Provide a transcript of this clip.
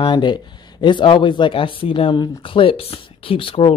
Find it. It's always like I see them clips, keep scrolling.